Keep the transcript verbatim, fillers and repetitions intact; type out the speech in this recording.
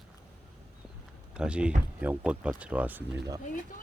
다시 연꽃밭으로 왔습니다.